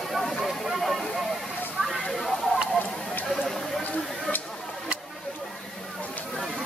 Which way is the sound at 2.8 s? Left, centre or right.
Left.